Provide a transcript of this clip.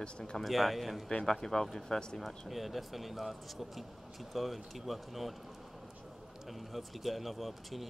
And coming back and being back involved in first team action. Yeah, definitely. Like, I've just got to keep going, keep working hard, and hopefully get another opportunity.